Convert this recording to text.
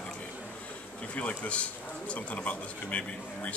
The game. Do you feel like something about this could maybe